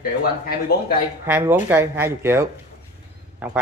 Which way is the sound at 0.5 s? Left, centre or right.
Left.